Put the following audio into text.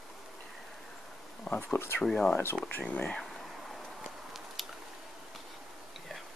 I've got three eyes watching me. Yeah.